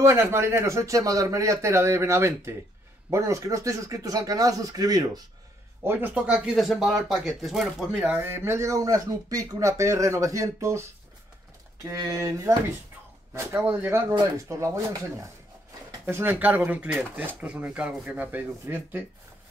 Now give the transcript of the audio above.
Buenas, marineros, soy Chema de Armería Tera de Benavente. Bueno, los que no estéis suscritos al canal, suscribiros. Hoy nos toca aquí desembalar paquetes. Bueno, pues mira, me ha llegado una Snoopy, una PR900, que ni la he visto. Me acabo de llegar, no la he visto, os la voy a enseñar. Es un encargo de un cliente, esto es un encargo que me ha pedido un cliente.